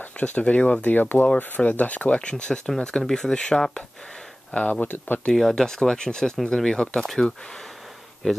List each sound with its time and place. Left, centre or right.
0.2 s speech: left
4.6 s speech: left
5.3 s speech: centre